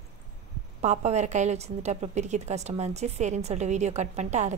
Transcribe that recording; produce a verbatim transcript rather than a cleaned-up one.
பாப்பா வேறு கையில் வச்சுருந்துட்டு அப்புறம் பிரிக்கிறது கஷ்டமாக இருந்துச்சு. சரின்னு சொல்லிட்டு வீடியோ கட் பண்ணிட்டு.